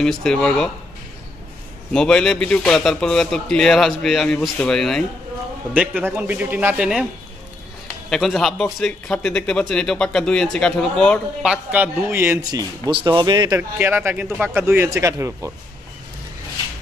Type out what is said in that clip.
মিস্ত্রিবর্গ। মোবাইলে ভিডিও করা, তারপরেও এত ক্লিয়ার আসবে আমি বুঝতে পারি নাই। দেখতে থাকুন ভিডিওটি না টেনে। এখন যে হাফ বক্স খাটটি দেখতে পাচ্ছেন, এটাও পাক্কা 2 ইঞ্চি কাঠের উপর, পাক্কা 2 ইঞ্চি, বুঝতে হবে এটার কেরাটা কিন্তু পাক্কা 2 ইঞ্চি কাঠের উপর।